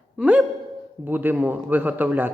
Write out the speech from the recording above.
Ми будемо виготовляти.